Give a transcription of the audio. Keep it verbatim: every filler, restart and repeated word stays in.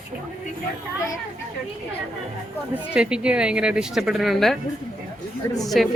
സ്റ്റെഫിക്ക് ഭയങ്കരമായിട്ട് ഇഷ്ടപ്പെട്ടിട്ടുണ്ട്. സ്റ്റെഫി.